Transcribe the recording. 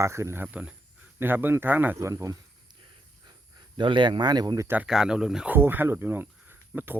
ขึ้นนะครับตอนนี้นี่ครับเบื้องทางหน้าสวนผม เดี๋ยวแรงมาเนี่ยผมจะจัดการเอารถแมคโครมารถพี่น้องมาถม